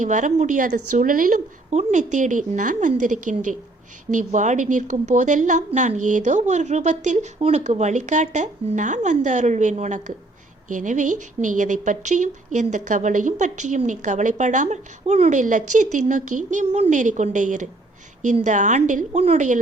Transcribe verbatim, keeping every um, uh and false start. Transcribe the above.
வர முடியாத சூழலிலும் உன்னை தேடி நான் வந்திருக்கின்றேன். நீ வாடி நிற்கும் போதெல்லாம் நான் ஏதோ ஒரு ரூபத்தில் உனக்கு வழிகாட்ட நான் வந்து அருள்வேன் உனக்கு. எனவே நீ எதை பற்றியும் எந்த கவலையும் பற்றியும் நீ கவலைப்படாமல் உன்னுடைய லட்சியத்தை நோக்கி நீ முன்னேறி கொண்டே இரு. இந்த ஆண்டில் உன்னுடைய